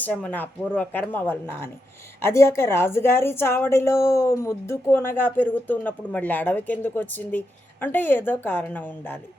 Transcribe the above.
నా పూర్వకర్మ వలన అని. అది ఒక రాజుగారి చావడిలో ముద్దు కోనగా పెరుగుతున్నప్పుడు మళ్ళీ అడవికి ఎందుకు వచ్చింది అంటే ఏదో కారణం ఉండాలి.